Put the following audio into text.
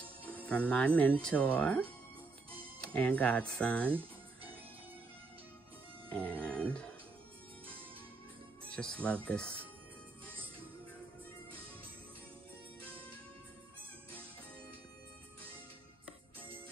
From my mentor and godson. And just love this.